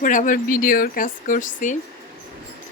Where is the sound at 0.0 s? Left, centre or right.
Left.